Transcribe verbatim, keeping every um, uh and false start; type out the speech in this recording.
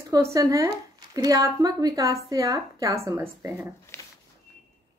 Question है, क्रियात्मक विकास से आप क्या समझते हैं?